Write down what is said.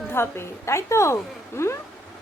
ধপে, তাই তো? হুম।